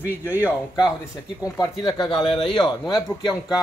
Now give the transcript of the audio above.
Vídeo aí, ó, um carro desse aqui, compartilha com a galera aí, ó. Não é porque é um carro.